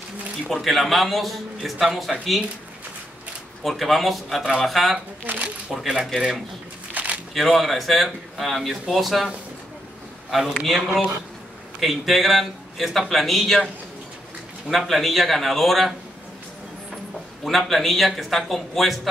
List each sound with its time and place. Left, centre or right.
0.5 s a man's voice: centre
3.6 s a man's voice: centre
5.2 s speech: right
5.7 s speech: centre
6.9 s camera: right
7.3 s a man's voice: centre
10.3 s a man's voice: centre
14.7 s a man's voice: centre
17.5 s a man's voice: centre